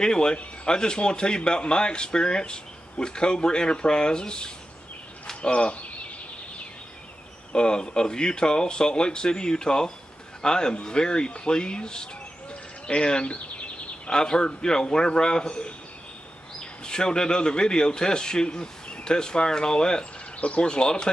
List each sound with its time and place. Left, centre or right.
0.0 s speech: centre
7.5 s speech: left
12.8 s a sound: left
14.2 s speech: left
16.8 s speech: centre
20.3 s speech: left
20.6 s speech: left